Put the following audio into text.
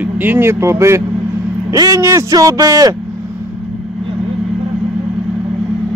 І не туды, і не сюды.